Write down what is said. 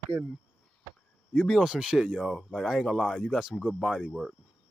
You be on some shit, yo. Like, I ain't gonna lie, you got some good body work.